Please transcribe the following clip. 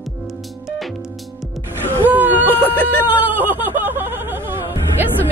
Wow! Jaz sem.